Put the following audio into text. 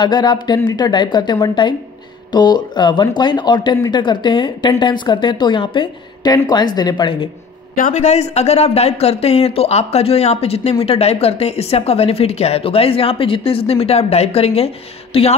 अगर आप 10 metre dive करते हैं वन टाइम तो 1 कॉइन, और 10 मीटर करते हैं, 10 टाइम्स करते हैं तो यहाँ पे 10 कॉइन्स देने पड़ेंगे। यहाँ पे गाइज अगर आप डाइव करते हैं तो आपका जो है यहाँ पे जितने मीटर डाइव करते हैं इससे आपका बेनिफिट क्या है। तो गाइज यहाँ पे जितने जितने मीटर आप डाइव करेंगे तो यहाँ